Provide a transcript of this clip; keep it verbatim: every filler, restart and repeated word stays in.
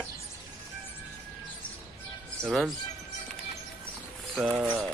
تمام. ف.